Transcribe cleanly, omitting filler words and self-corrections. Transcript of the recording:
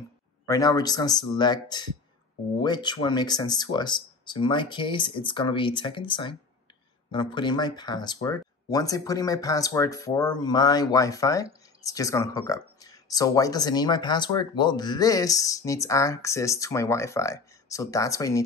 Right now, we're just gonna select which one makes sense to us. So in my case, it's gonna be Tech and Design. I'm gonna put in my password. Once I put in my password for my Wi-Fi, it's just gonna hook up. So why does it need my password? Well, this needs access to my Wi-Fi. So that's why it needs